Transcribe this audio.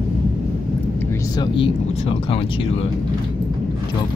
于是15次看完记录了。